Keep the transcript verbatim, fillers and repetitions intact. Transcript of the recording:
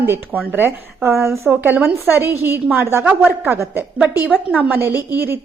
ಇಟ್ಕೊಂಡ್ರೆ ಸೊ ಕೆಲವೊಂದು ಸರಿ ಹೀಗೆ ಮಾಡಿದಾಗ ವರ್ಕ್ ಆಗುತ್ತೆ. ಬಟ್ ಇವತ್ತು ನಮ್ಮ ಮನೇಲಿ ಈ ರೀತಿ.